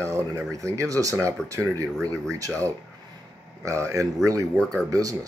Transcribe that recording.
And everything gives us an opportunity to really reach out and really work our business.